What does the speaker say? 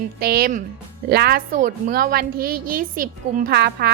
ต็มๆ ล่าสุดเมื่อวันที่ 20 กุมภาพั